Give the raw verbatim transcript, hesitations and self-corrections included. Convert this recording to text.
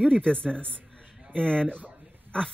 Beauty business. And I